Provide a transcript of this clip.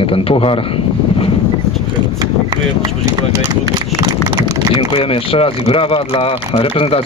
Ten puchar. Dziękuję bardzo. Dziękuję, proszę podziękować panie burmistrz. Dziękujemy jeszcze raz i brawa dla reprezentacji.